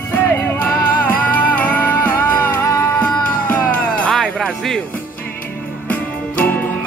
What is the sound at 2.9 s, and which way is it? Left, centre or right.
Cat, centre.